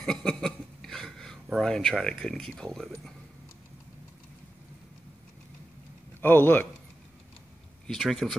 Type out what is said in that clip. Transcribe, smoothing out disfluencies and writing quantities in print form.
Orion tried it, couldn't keep hold of it. Oh, look. He's drinking from